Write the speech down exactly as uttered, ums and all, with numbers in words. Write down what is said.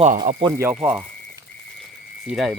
พ่อเอาป้นเดียวพ่อ สีได้。